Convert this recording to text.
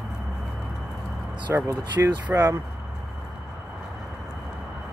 Several to choose from.